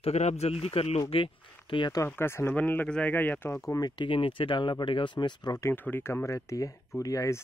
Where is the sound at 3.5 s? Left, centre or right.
Left.